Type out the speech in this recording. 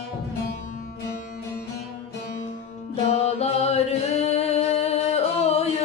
Dağları.